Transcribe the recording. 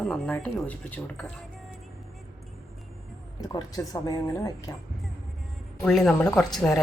നന്നായിട്ട് യോജിപ്പിച്ച് കൊടുക്കുക. ഇത് കുറച്ച് സമയം ഇങ്ങനെ വയ്ക്കാം. ഉള്ളി നമ്മൾ കുറച്ച് നേരം.